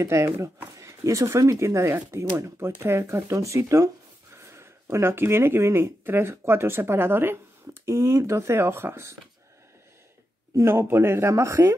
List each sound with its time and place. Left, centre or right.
0.0 s speech: right
7.8 s speech: right
10.5 s speech: right